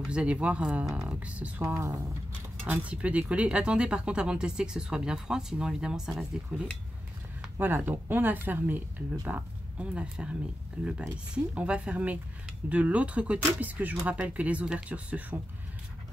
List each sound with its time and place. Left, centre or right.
0.0 s speech: centre
7.5 s speech: right
9.3 s speech: centre